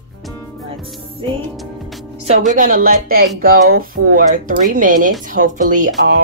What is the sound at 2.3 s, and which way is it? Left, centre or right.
Speech, right.